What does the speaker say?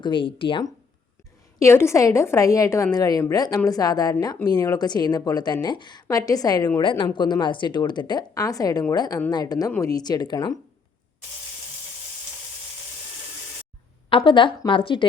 Wait ചെയ്യാം. ഈ ഒരു സൈഡ് ഫ്രൈ ആയിട്ട് വന്നു കഴിയുമ്പോൾ നമ്മൾ സാധാരണ മീനുകളൊക്കെ ചെയ്യുന്ന പോലെ തന്നെ മറ്റേ സൈഡും കൂടെ നമുക്കൊന്ന് മറിച്ചിട്ട് കൊടുത്തിട്ട് ആ സൈഡും കൂടെ നന്നായിട്ടൊന്ന് മൊരിയിച്ചെടുക്കണം. അപ്പോൾ ദാ മറിച്ചിട്ട്.